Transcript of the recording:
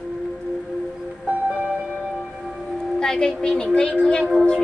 该给比您可以通过科学。